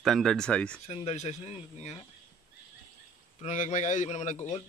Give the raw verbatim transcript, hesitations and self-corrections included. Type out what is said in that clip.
Standard size. Standard size na yun nga. Pero nagagmay kayo, di mo naman nagkuod.